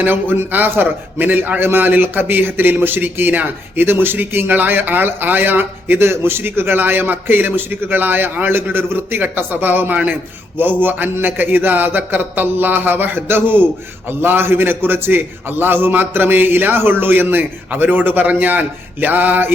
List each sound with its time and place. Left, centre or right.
0.0 s a man's voice: right